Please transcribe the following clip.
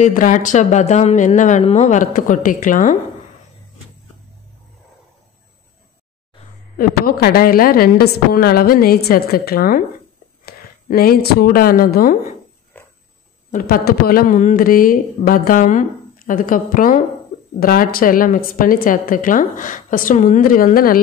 திராட்சை, பாதாம் என்ன வேணுமோ வறுத்து கொட்டிக்கலாம். இப்போது கடாயில் 2 ஸ்பூன் அளவு நெய் சேர்த்துக்கலாம். நெய் சூடானதும் ஒரு 10 போல் முந்திரி, பாதாம், அதுக்கப்புறம் திராட்சை எல்லாம் மிக்ஸ் பண்ணி சேர்த்துக்கலாம். ஃபஸ்ட்டு முந்திரி வந்து நல்லா